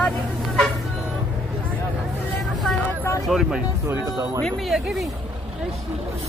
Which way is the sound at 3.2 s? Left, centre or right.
Centre.